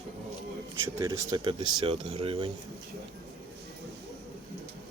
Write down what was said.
450 гривень.